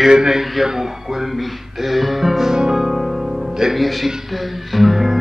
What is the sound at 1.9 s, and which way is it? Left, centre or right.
Music, centre.